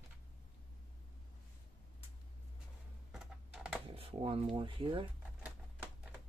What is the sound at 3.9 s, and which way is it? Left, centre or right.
Speech, right.